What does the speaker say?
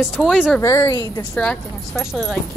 His toys are very distracting, especially like